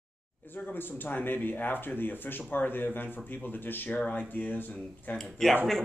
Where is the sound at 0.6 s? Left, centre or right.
Left.